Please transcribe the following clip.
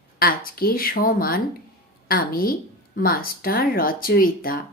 আজকে সমান আমি মাস্টার রচয়িতা।